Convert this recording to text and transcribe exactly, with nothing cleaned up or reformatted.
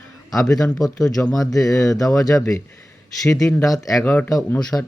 আবেদনপত্র জমা দেওয়া যাবে। সেদিন রাত এগারোটা উনষাট।